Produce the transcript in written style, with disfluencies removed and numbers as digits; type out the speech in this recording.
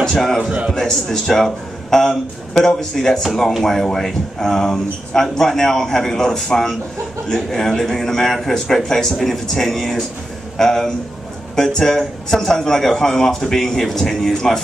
Child, bless this child. But obviously that's a long way away. Right now I'm having a lot of fun living in America. It's a great place. I've been here for 10 years. But sometimes when I go home after being here for 10 years, my